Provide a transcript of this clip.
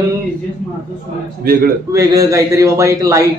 वेगळं. वेगळं काहीतरी बाबा, एक लाईट.